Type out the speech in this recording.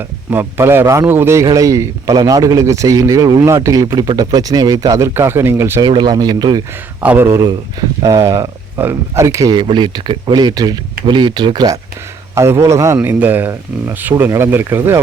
பல இராணுவ உதவிகளை பல நாடுகளுக்கு செய்கின்றீர்கள், உள்நாட்டில் இப்படிப்பட்ட பிரச்சனையை வைத்து அதற்காக நீங்கள் செலவிடலாமே என்று அவர் ஒரு அறிக்கையை வெளியிட்டிருக்கிறார். அதுபோல தான் இந்த சூடு நடந்திருக்கிறது.